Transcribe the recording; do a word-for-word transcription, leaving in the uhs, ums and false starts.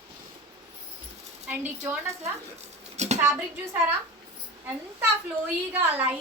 And ఇది చూడండి, అసలు ఫ్యాబ్రిక్ చూసారా ఎంత ఫ్లోయీగా.